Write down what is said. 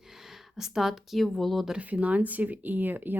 статків, володар фінансів. І я